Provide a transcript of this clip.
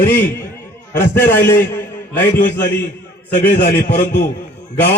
तरी रस्ते राहिले, लाईट व्यवस्था झाली, सगळे झाले, परंतु गावा.